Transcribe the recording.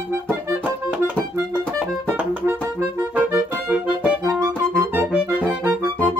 (no speech)